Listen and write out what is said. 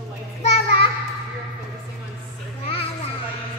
Baba.